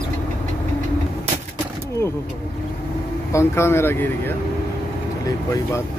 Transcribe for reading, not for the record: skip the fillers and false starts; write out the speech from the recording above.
पंखा मेरा गिर गया, चलिए कोई बात नहीं।